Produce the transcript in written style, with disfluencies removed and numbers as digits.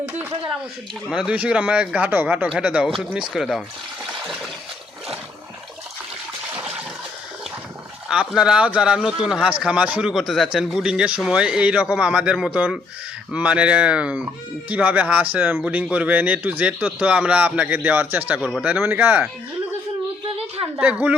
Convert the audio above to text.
200 গ্রাম ওষুধ দিলাম। মানে 200 গ্রাম, মানে ঘাটো ঘাটো ঘেটে দাও, ওষুধ মিক্স করে দাও। আপনারাও যারা নতুন হাঁস খামার শুরু করতে যাচ্ছেন, বুডিংয়ের সময় এই রকম আমাদের মতন মানে কিভাবে হাঁস বুডিং করবেন A to Z তথ্য আমরা আপনাকে দেওয়ার চেষ্টা করবো, তাই না মনিকা? গ্লুকোজের মতনই ঠান্ডা। গুলু।